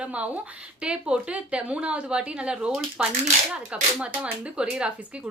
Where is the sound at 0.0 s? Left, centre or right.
Right.